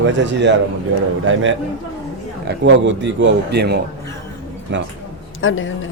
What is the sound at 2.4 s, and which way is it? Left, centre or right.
Speech, right.